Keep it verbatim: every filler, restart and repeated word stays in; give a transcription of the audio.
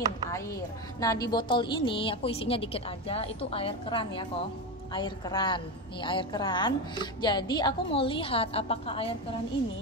Air. Nah, di botol ini aku isinya dikit aja, itu air keran ya kok. Air keran. Nih air keran. Jadi aku mau lihat apakah air keran ini